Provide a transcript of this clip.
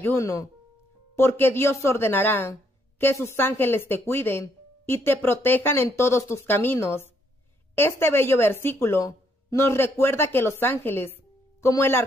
Porque Dios ordenará que sus ángeles te cuiden y te protejan en todos tus caminos. Este bello versículo nos recuerda que los ángeles, como el